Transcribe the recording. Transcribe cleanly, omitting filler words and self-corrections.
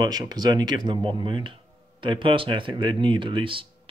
Workshop has only given them 1 wound. Though personally I think they'd need at least